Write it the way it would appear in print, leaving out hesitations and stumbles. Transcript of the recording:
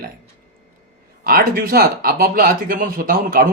आहे. 8 दिवसात आपापलं अतिक्रमण स्वतःहून काढून.